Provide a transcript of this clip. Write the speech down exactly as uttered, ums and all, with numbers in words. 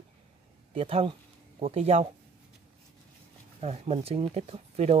Tỉa thân của cây dâu. À, mình xin kết thúc video.